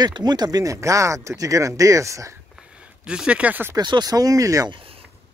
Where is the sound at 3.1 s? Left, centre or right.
Centre.